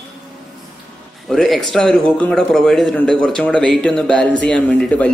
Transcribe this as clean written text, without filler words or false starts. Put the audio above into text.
ഒരു എക്സ്ട്രാ ഒരു ഹൂക്കും കൂടെ പ്രൊവൈഡ് ചെയ്തിട്ടുണ്ട്, കുറച്ചും കൂടെ വെയിറ്റ് ഒന്ന് ബാലൻസ് ചെയ്യാൻ വേണ്ടിയിട്ട്.